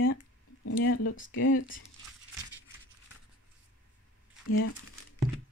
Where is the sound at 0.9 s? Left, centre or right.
Left.